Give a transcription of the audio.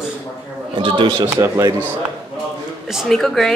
Introduce yourself, ladies. Shanika Gray.